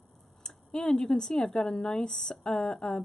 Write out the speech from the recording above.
And you can see I've got a nice